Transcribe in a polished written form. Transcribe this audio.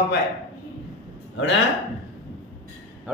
రూపాయి. అవునా?